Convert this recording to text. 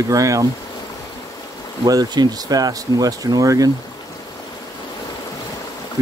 Ground. Weather changes fast in Western Oregon.